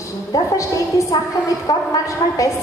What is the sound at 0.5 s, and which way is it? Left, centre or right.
A woman's voice, left.